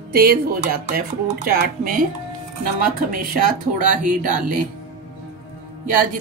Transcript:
तेज़ हो जाता है। फ्रूट चाट में नमक हमेशा थोड़ा ही डालें या।